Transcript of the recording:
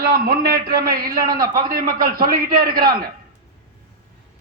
முன்னேற்றமே இல்லைன்னு அந்த பகுதி மக்கள் சொல்லிக்கிட்டே இருக்கிறாங்க.